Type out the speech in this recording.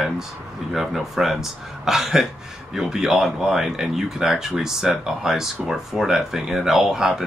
You have no friends. You'll be online and you can actually set a high score for that thing, and it all happens.